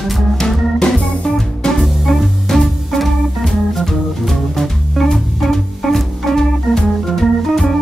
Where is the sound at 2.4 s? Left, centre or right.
Centre.